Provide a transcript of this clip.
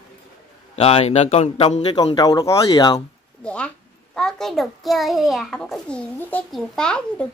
Rồi, con trong cái con trâu nó có gì không? Dạ, có cái đồ chơi thôi à, không có gì với cái chìa khóa với đồ.